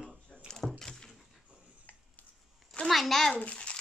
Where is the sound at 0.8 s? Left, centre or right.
Centre.